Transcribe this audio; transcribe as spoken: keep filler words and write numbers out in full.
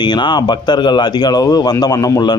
பக்தர்கள் அதிக அளவு வந்த வண்ணம் உள்ளனர்.